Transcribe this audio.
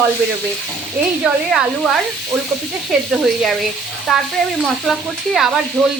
জল বেরোবে। এই জলে আলু আর ওলকপিটা সেদ্ধ হয়ে যাবে। তারপরে আমি মশলা কষিয়ে আবার ঝোল।